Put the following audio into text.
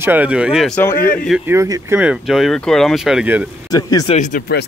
Try to do it. Here, someone, you come here, Joey. Record. I'm gonna try to get it. He said he's depressed.